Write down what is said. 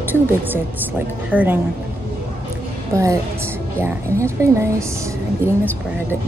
Two big zits, like hurting. But yeah, in here's pretty nice. I'm eating this bread.